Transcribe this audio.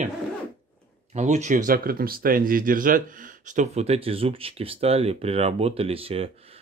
Лучше в закрытом состоянии здесь держать, чтобы вот эти зубчики встали, приработались.